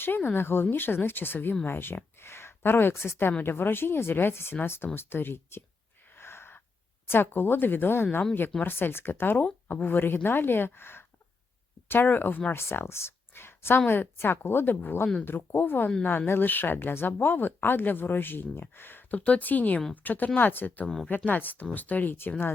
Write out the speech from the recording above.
Найголовніше з них часові межі. Таро як система для ворожіння з'являється в 17 столітті. Ця колода відома нам як Марсельське таро або в оригіналі Tarot of Marseilles. Саме ця колода була надрукована не лише для забави, а для ворожіння. Тобто оцінюємо, в 14-15 столітті в нас.